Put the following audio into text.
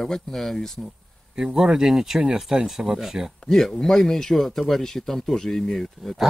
На весну. И в городе ничего не останется вообще. Да. Не, в Майна еще товарищи там тоже имеют. Это.